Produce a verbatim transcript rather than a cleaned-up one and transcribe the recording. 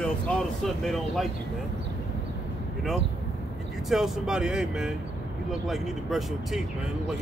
Else, all of a sudden they don't like you, man. You know? You, you tell somebody, hey, man, you look like you need to brush your teeth, man. You look like